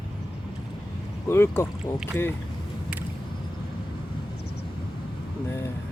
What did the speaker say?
꿀꺽. 오케이. 네.